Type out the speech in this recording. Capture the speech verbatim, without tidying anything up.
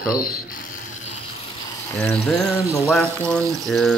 Coats. And then the last one is